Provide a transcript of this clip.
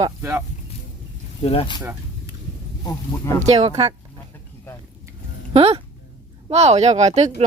แล้ว อยู่แล้ว โอ้หมุด น้ำเจียวก็คัก ฮะ ว้าวเจ้าก็ตึก